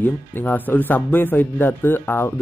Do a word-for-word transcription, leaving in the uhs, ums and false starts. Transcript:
നിങ്ങൾ ഒരു സബ്വേ ഫൈറ്റിന്റെ അകത്ത് ആ.